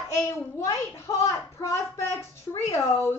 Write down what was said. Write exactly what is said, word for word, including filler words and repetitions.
A White Hot Prospects Trios.